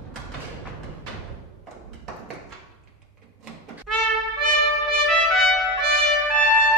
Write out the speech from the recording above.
(no speech)